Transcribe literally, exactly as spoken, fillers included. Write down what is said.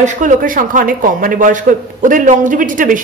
বয়স্ক লোকের সংখ্যা অনেক কম, মানে বয়স্ক ওদের লংজিভিটিটা বেশি।